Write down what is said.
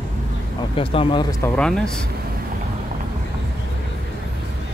Acá están más restaurantes.